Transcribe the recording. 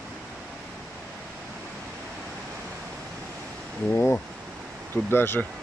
О, тут даже